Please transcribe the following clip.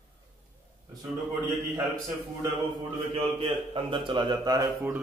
तो सूडोपोडिया की हेल्प से फूड है वो फूड वैक्यूल के अंदर चला जाता है। फूड।